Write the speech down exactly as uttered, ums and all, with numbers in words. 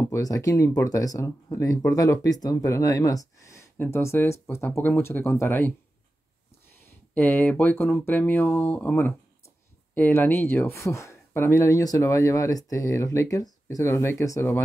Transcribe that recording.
Pues a quién le importa eso, ¿no? Le importa a los Pistons, pero a nadie más. Entonces, pues tampoco hay mucho que contar ahí. Eh, voy con un premio, bueno, el anillo. Uf, para mí el anillo se lo va a llevar este, los Lakers. Pienso que los Lakers se lo van.